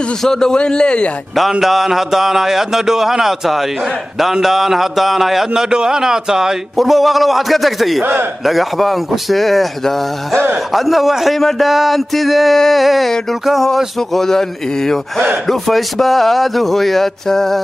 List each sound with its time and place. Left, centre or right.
0.2 s a man's voice: centre
1.6 s speech: centre
6.8 s a man's voice: centre
8.0 s a man's voice: right
8.5 s a man's voice: centre
12.5 s a man's voice: centre
12.8 s a man's voice: centre